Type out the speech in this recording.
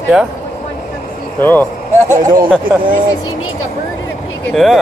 Yeah? Cool. I know, look at that. This is unique, a bird and a pig. Yeah.